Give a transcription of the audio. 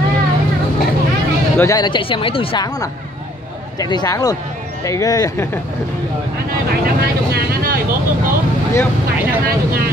Rồi chạy là chạy xe máy từ sáng luôn à? Chạy từ sáng luôn. Chạy ghê. Anh ơi 720 ngàn anh ơi, 444. Nhiêu? 720 ngàn.